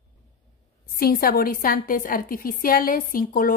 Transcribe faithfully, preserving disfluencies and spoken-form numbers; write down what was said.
Sin saborizantes artificiales, sin color.